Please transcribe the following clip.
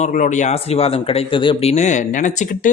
முன்னோர்களுடைய ஆசீர்வாதம் கிடைத்தது அப்படின்னு நினச்சிக்கிட்டு.